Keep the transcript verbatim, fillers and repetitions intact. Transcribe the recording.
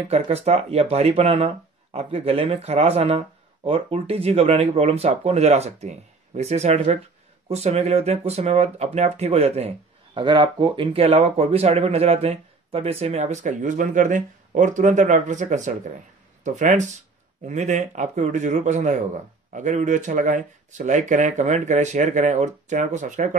कर्कशता या भारीपन आना, आपके गले में खराश आना और उल्टी जी घबराने की प्रॉब्लम्स आपको नजर आ सकती हैं। वैसे साइड इफेक्ट कुछ समय के लिए होते हैं, कुछ समय बाद अपने आप ठीक हो जाते हैं। अगर आपको इनके अलावा कोई भी साइड इफेक्ट नजर आते हैं तब ऐसे में आप इसका यूज बंद कर दें और तुरंत आप डॉक्टर से कंसल्ट करें। तो फ्रेंड्स, उम्मीद है आपको वीडियो जरूर पसंद आया होगा। अगर वीडियो अच्छा लगा है तो लाइक करें, कमेंट करें, शेयर करें और चैनल को सब्सक्राइब।